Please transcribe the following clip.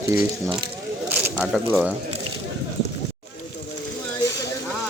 20નો આ ઢગલો હે.